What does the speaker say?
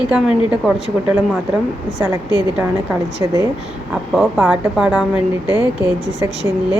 കളിക്കാൻ വേണ്ടിയിട്ട് കുറച്ച് കുട്ടികൾ മാത്രം സെലക്ട് ചെയ്തിട്ടാണ് കളിച്ചത്. അപ്പോൾ പാട്ട് പാടാൻ വേണ്ടിയിട്ട് KG സെക്ഷനിൽ.